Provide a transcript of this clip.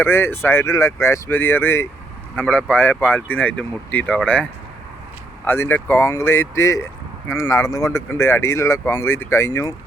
സൈഡിലുള്ള crash barrier നമ്മുടെ പഴയ പാലത്തിനായിട്ട് മുട്ടിയിട്ട് അവിടെ അതിന്റെ കോൺക്രീറ്റ് ഇങ്ങനെ നടന്നുകൊണ്ടിരിക്കുന്നുണ്ട്. അടിയിലുള്ള കോൺക്രീറ്റ് കഴിഞ്ഞു.